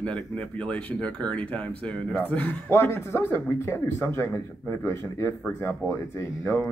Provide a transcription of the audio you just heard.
Genetic manipulation to occur anytime soon. No. Well, I mean, to some extent, we can do some genetic manipulation if, for example, it's a known